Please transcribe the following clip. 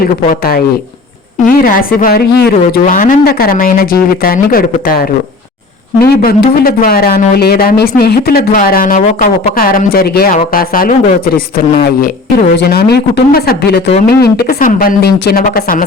తొలగిపోతాయి. ఈ రాశివారు ఈ రోజు ఆనందకరమైన జీవితాన్ని గడుపుతారు. మీ బంధువుల ద్వారానో లేదా మీ స్నేహితుల ద్వారానో ఒక ఉపకారం జరిగే అవకాశాలు గోచరిస్తున్నాయి. ఈ రోజున మీ కుటుంబ సభ్యులతో మీ ఇంటికి సంబంధించిన ఒక సమస్య.